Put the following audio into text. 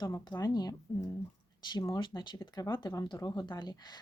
тому плані, чи можна, чи відкривати вам дорогу далі.